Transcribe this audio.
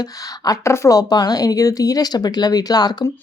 Utter ഫ്ലോപ്പാണ്. എനിക്കിത് തീരെ ഇഷ്ടപ്പെട്ടില്ല. വീട്ടിലാർക്കും.